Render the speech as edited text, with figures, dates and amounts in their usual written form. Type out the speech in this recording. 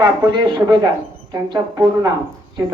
बापूजी सुभेदार, त्यांचं पूर्ण नाव.